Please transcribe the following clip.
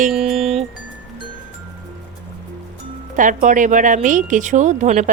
তারপর এবার আমি কিছু ধনেপাতা।